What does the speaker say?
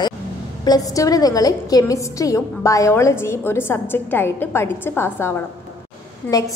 Plus ടുവിന് നിങ്ങൾ കെമിസ്ട്രിയും ബയോളജിയും ഒരു സബ്ജക്റ്റായിട്ട് പഠിച്ച് പാസ്സാവണം. നെക്സ്റ്റ്.